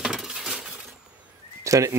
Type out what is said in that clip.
Turn it